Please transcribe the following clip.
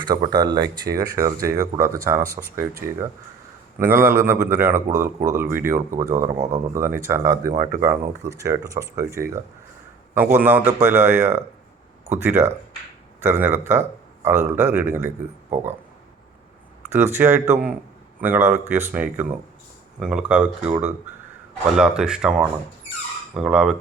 ഇഷ്ടപ്പെട്ടാൽ ലൈക്ക് ചെയ്യുക, ഷെയർ ചെയ്യുക, കൂടാതെ ചാനൽ സബ്സ്ക്രൈബ് ചെയ്യുക. നിങ്ങൾ നൽകുന്ന പിന്തുണയാണ് കൂടുതൽ കൂടുതൽ വീഡിയോകൾക്ക് പ്രചോദനമാകുന്നത്. അതുകൊണ്ട് തന്നെ ഈ ചാനൽ ആദ്യമായിട്ട് കാണുന്നവർ തീർച്ചയായിട്ടും സബ്സ്ക്രൈബ് ചെയ്യുക. നമുക്ക് ഒന്നാമത്തെ പൈലായ കുതിര തിരഞ്ഞെടുത്ത ആളുകളുടെ റീഡിങ്ങിലേക്ക് പോകാം. തീർച്ചയായിട്ടും നിങ്ങൾ ആ വ്യക്തിയെ സ്നേഹിക്കുന്നു. നിങ്ങൾക്ക് ആ വ്യക്തിയോട് വല്ലാത്ത ഇഷ്ടമാണ്. നിങ്ങൾ ആ